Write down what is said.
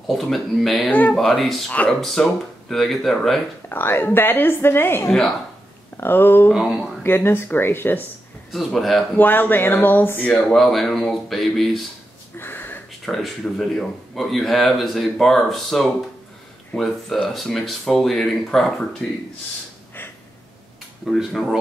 Ultimate Man Body Scrub Soap. Did I get that right? That is the name. Yeah. Oh, my goodness gracious. This is what happens. Wild animals. Yeah, wild animals, babies. Just try to shoot a video. What you have is a bar of soap with some exfoliating properties. We're just going to roll.